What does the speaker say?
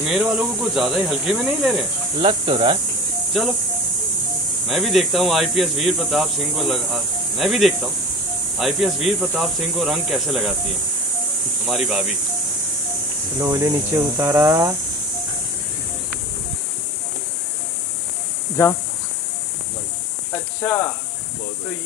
अजमेर वालों को कुछ ज्यादा ही हल्के में नहीं ले रहे हैं? लग तो रहा है। चलो मैं भी देखता हूँ आईपीएस वीर प्रताप सिंह को लगा, मैं भी देखता हूँ आईपीएस वीर प्रताप सिंह को रंग कैसे लगाती है हमारी भाभी। स्लोली नीचे उतारा। जा। अच्छा तो।